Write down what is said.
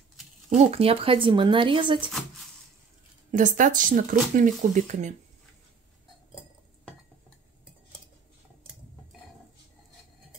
Лук необходимо нарезать достаточно крупными кубиками.